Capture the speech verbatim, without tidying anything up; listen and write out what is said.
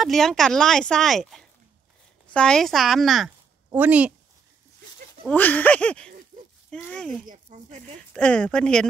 เลี้ยงกันไล่ไส้ ไซส์สามน่ะอู้นี่ อุ้ย เหยียบของเพิ่นเด้อ เออเพิ่นเห็น